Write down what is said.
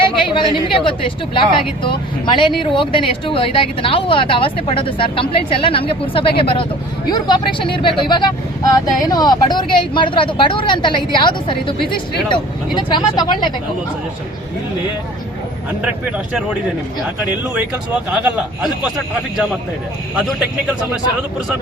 ಹೇಗೆ ಇವಾಗ ನಿಮ್ಗೆ ಗೊತ್ತು ಎಷ್ಟು ಬ್ಲಾಕ್ ಆಗಿತ್ತು, ಮಳೆ ನೀರು ಹೋಗ್ದೇನೆ ಎಷ್ಟು ಇದಾಗಿತ್ತು. ನಾವು ಅದು ಅವಸ್ಥೆ ಪಡೋದು ಸರ್. ಕಂಪ್ಲೇಂಟ್ಸ್ ಎಲ್ಲ ನಮಗೆ ಪುರಸಭೆಗೆ ಬರೋದು. ಇವ್ರ ಕೋಪರೇಷನ್ ಇರಬೇಕು. ಇವಾಗ ಏನು ಬಡವ್ರಿಗೆ ಇದು ಮಾಡಿದ್ರು, ಅದು ಬಡವ್ರಿಗೆ ಅಂತಲ್ಲ, ಇದು ಯಾವುದು ಸರ್? ಇದು ಬಿಸಿ ಸ್ಟ್ರೀಟ್, ಇದು ಕ್ರಮ ತಗೊಳ್ಳೇಬೇಕು. ಸಜೆಷನ್, ಇಲ್ಲಿ 100 ಫೀಟ್ ಅಷ್ಟೇ ರೋಡ್ ಇದೆ ನಿಮ್ಗೆ. ಆ ಕಡೆ ಎಲ್ಲೂ ವೆಹಿಕಲ್ಸ್ ಹೋಗಕ್ ಆಗಲ್ಲ. ಅದಕ್ಕೋಸ್ಕರ ಟ್ರಾಫಿಕ್ ಜಾಮ್ ಆಗ್ತಾ ಇದೆ. ಅದು ಟೆಕ್ನಿಕಲ್ ಸಮಸ್ಯೆ ಇರೋದು ಪುರಸಭೆ.